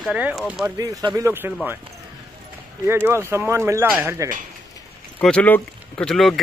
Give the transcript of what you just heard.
करें और वर्दी सभी लोग सिलवाएं। ये जो सम्मान मिल रहा है हर जगह। कुछ लोग।